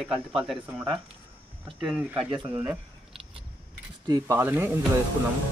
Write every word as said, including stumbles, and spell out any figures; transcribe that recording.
కల్తీ పాలు తయారు అనమాట. ఫస్ట్ ఇది కట్ చేస్తాం చూడండి. ఫస్ట్ ఈ పాలని ఇందులో వేసుకుందాము.